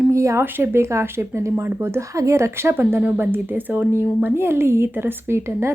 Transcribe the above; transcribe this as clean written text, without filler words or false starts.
ನಿಮಗೆ ಯಾವ ಶೇಪ್ ಬೇಕು ಆ ಶೇಪ್ನಲ್ಲಿ ಮಾಡ್ಬೋದು. ಹಾಗೆ ರಕ್ಷಾಬಂಧನ ಬಂದಿದೆ, ಸೊ ನೀವು ಮನೆಯಲ್ಲಿ ಈ ಥರ ಸ್ವೀಟನ್ನು.